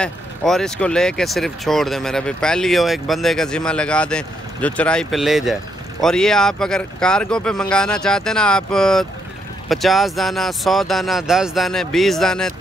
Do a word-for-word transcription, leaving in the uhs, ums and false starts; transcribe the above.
और इसको लेके सिर्फ छोड़ दें मेरा भी पहली हो, एक बंदे का ज़िम्मा लगा दें जो चराई पे ले जाए। और ये आप अगर कार्गो पे मंगाना चाहते हैं ना, आप पचास दाना, सौ दाना, दस दाने, बीस दाने।